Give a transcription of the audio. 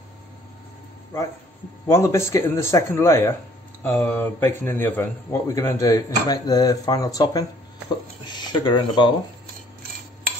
Right, while the biscuit in the second layer are baking in the oven, what we're going to do is make the final topping. Put sugar in the bowl.